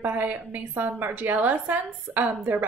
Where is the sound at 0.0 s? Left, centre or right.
Right.